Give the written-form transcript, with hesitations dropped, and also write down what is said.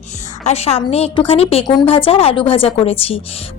আর সামনে একটুখানি বেগুন ভাজা আর আলু ভাজা করেছি।